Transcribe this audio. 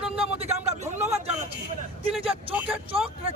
নরেন্দ্র মোদীকে আমরা ধন্যবাদ জানাচ্ছি, তিনি যে চোখে চোখ রেখে।